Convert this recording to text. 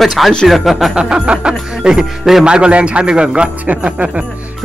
鏟雪啊！你買個靚鏟俾佢唔該。